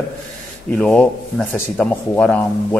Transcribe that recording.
Y luego necesitamos jugar a un buen